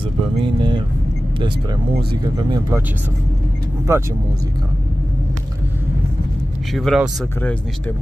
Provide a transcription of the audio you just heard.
Pe mine despre muzică, că mie îmi place muzica. Și vreau să creez niște